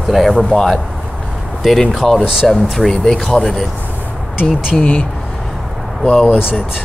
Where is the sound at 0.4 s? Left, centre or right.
Centre.